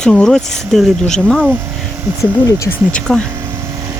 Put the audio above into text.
В цьому році садили дуже мало, і цибулі, чесничка.